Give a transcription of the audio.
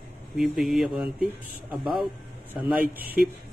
Bibigyan ako ng tips about sa night shift.